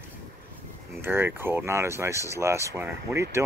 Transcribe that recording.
And very cold, not as nice as last winter. What are you doing?